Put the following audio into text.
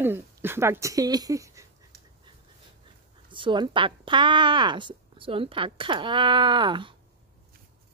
ผักชี สวนปักผ้า สวนผักค่ะ